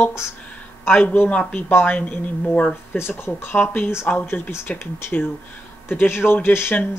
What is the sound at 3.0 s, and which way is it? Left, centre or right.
Speech, left.